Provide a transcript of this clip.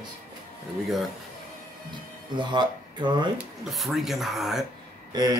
And we got the hot kind, the freaking hot. And